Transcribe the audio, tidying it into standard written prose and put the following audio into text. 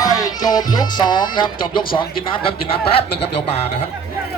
จบยก2ครับจบยก2กินน้ำครับกินน้ำแป๊บหนึ่งครับเดี๋ยวมานะครับ